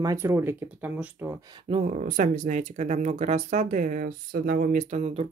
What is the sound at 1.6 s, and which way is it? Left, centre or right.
Speech, right.